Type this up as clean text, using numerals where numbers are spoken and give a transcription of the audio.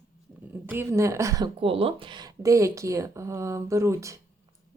Дивне коло. Деякі беруть.